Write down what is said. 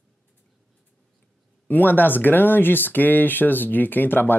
Uma das grandes queixas de quem trabalha